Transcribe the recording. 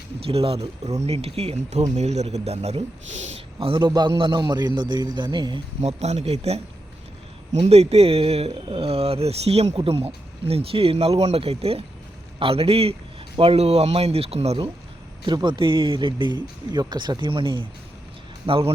జిల్లాలు రెండింటికి ఎంతో మేలు జరుగుద్ది అన్నారు. అందులో భాగంగానో మరి ఏందో తెలియదు కానీ మొత్తానికైతే ముందైతే సీఎం కుటుంబం నుంచి నల్గొండకైతే ఆల్రెడీ వాళ్ళు అమ్మాయిని తీసుకున్నారు. తిరుపతి రెడ్డి యొక్క సతీమణి నల్గొండ.